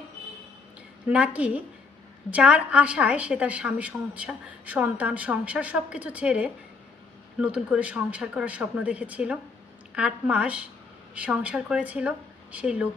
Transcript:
নাকি যার আশায় সে তার স্বামী, সংসার, সন্তান, সংসার সব কিছু ছেড়ে নতুন করে সংসার করার স্বপ্ন দেখেছিল, 8 মাস সংসার করেছিল, সেই লোক?